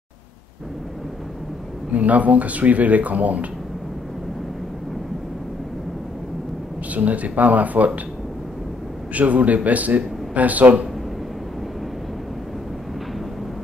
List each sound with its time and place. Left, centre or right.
1.9 s speech: right
6.9 s speech: right
9.1 s speech: right